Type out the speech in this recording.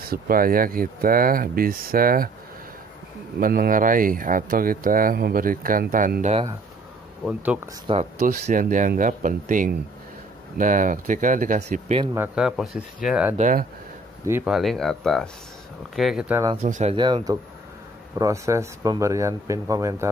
Supaya kita bisa menengarai atau kita memberikan tanda untuk status yang dianggap penting. Nah, ketika dikasih pin maka posisinya ada di paling atas. Oke, kita langsung saja untuk proses pemberian pin komentar.